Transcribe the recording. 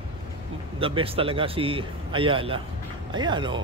The best talaga si Ayala. Ayan oh.